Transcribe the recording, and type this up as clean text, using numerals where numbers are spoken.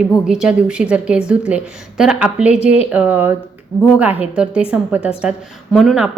भोगीच्या दिवशी जर केस धुतले तर आपले जे भोग आहेत तर ते संपत असतात, म्हणून आपण.